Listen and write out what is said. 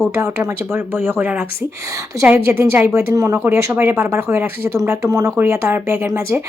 ওটার মাঝে বইয়ে করে রাখছি। তো যাই হোক, যেদিন যাইবো এদিন মনে করিয়া সবাই বারবার হয়ে রাখছি যে তোমরা একটু মনে করিয়া তার ব্যাগের মাঝে।